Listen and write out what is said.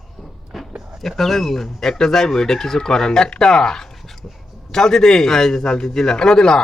একটা যাইবো। একটা যাইবো, এটা কিছু করার নাই। একটা চালতি দে। এই যে চালতি দিলাম। কেন দিলাম?